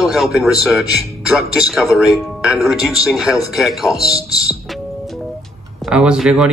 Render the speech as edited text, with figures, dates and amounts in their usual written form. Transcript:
Help in research, drug discovery, and reducing healthcare costs. I was recording.